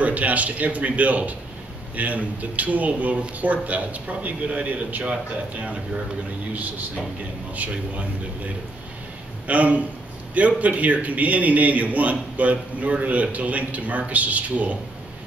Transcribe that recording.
Attached to every build, and the tool will report that. It's probably a good idea to jot that down if you're ever going to use this thing again. I'll show you why in a bit later. The output here can be any name you want, but in order to link to Marcus's tool,